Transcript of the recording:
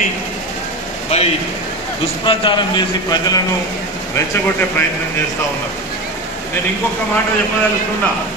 మరి దుష్ప్రచారం చేసి ప్రజలను రెచ్చగొట్టే ప్రయత్నం చేస్తూ ఉన్నారు. నేను ఇంకొక మాట చెప్పదలుచుకున్నా.